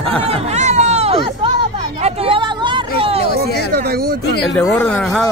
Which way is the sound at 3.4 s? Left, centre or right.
Right.